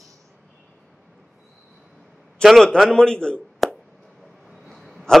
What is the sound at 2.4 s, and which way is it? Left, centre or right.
Speech, centre.